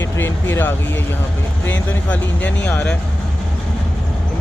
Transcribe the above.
Train फिर आ गई है यहाँ पे। ट्रेन तो नहीं, खाली इंजन ही आ रहा है।